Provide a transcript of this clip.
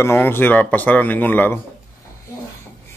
No vamos a ir a pasar a ningún lado.